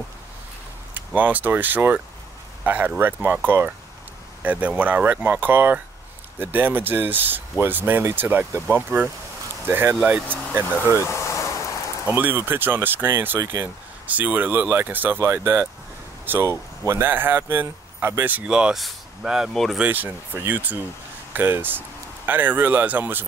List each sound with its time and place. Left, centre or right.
0.9 s speech: right
11.0 s a sound: left
12.1 s speech: right
14.0 s speech: right
17.1 s speech: right
18.4 s speech: centre
19.8 s speech: right